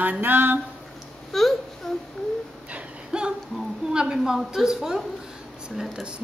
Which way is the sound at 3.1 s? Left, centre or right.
Centre.